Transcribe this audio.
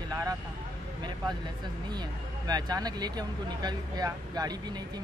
ला रहा था, मेरे पास लाइसेंस नहीं है, मैं अचानक लेके उनको निकल गया, गाड़ी भी नहीं थी।